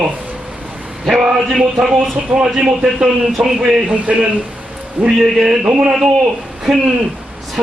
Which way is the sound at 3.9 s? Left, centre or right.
Right.